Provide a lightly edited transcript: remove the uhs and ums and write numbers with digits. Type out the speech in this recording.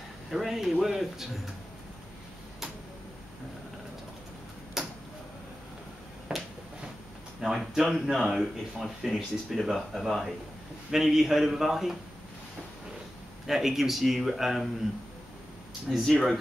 Hooray, it worked! Now I don't know if I've finished this bit of Avahi. Have any of you heard of Avahi? Yeah, it gives you zero